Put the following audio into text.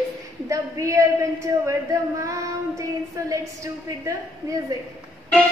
The bear went over the mountain. So let's do with the music.